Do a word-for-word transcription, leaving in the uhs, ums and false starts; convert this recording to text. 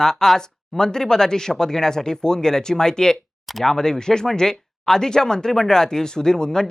आज मंत्रिपदाची शपथ घेण्यासाठी फोन गेल्याची माहिती आहे. यामध्ये विशेष म्हणजे आधीच्या मंत्रिमंडळातील सुधीर मुनगंटीवार.